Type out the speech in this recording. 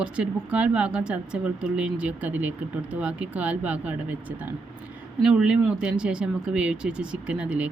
കുറച്ചൊരു മുക്കാൽ ഭാഗം ചതച്ച വെളുത്തുള്ളി ഇഞ്ചിയൊക്കെ അതിലേക്ക് ഇട്ട് കൊടുത്ത് ബാക്കി കാൽ ഭാഗം അവിടെ വെച്ചതാണ്. അങ്ങനെ ഉള്ളി മൂത്തതിന് ശേഷം നമുക്ക് വേവിച്ച് വെച്ച ചിക്കൻ അതിലേക്ക്.